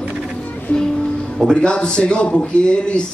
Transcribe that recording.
Obrigado, Senhor, porque eles